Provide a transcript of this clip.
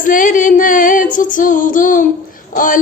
Gözlerine tutuldum.